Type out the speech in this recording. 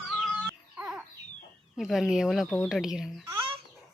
இங்க பாருங்க எவ்வளோ பவுட்ரு அடிக்கிறாங்க.